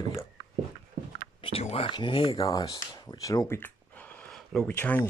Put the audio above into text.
We go. Still working in here, guys, which will all be changing.